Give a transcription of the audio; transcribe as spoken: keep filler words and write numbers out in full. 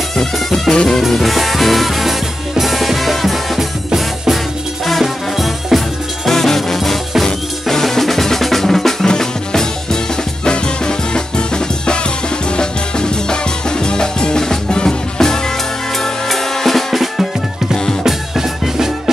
(no speech)